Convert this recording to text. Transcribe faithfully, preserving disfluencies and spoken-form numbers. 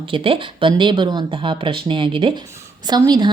ಪ್ರಾಮುಖ್ಯತೆ ಬಂದೇ ಬರುವಂತಹ ಪ್ರಶ್ನೆಯಾಗಿದೆ. ಸಂವಿಧಾನ.